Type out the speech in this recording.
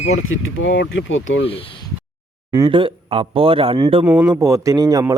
ചുറ്റുപാട്ടിൽ പോത്തോളുണ്ട്. ഉണ്ട്. അപ്പോൾ 2-3 പോത്തിനെ നമ്മൾ.